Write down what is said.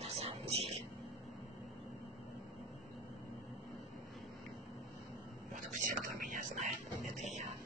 На самом деле. Вот все, кто меня знает, это я.